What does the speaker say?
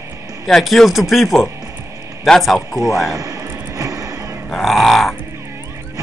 Yeah, I killed two people. That's how cool I am. Ah.